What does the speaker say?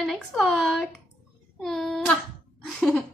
Next vlog. Mwah.